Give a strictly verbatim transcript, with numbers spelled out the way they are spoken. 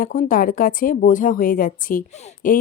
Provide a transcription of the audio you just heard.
এখন তার কাছে বোঝা হয়ে যাচ্ছি। এই।